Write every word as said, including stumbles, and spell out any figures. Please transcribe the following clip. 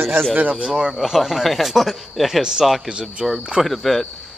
It has been absorbed by my Oh, man. foot. Yeah, his sock is absorbed quite a bit.